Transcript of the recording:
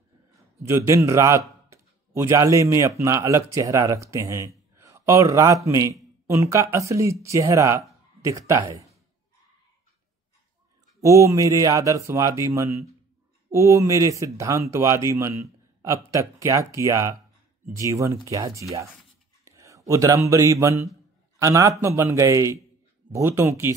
जो दिन रात उजाले में अपना अलग चेहरा रखते हैं और रात में उनका असली चेहरा दिखता है। ओ मेरे आदर्शवादी मन, ओ मेरे सिद्धांतवादी मन, अब तक क्या किया, जीवन क्या जिया। उदरंबरी बन अनात्म बन गए, भूतों की।